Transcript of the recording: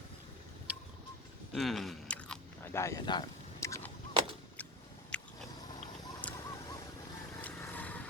ได้ได้